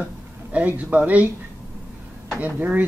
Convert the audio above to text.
Ag's about 8, and dairy's